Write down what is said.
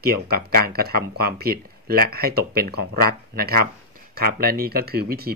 กี่ยวกับการกระทำความผิดและให้ตกเป็นของรัฐนะครับครับและนี่ก็คือวิธี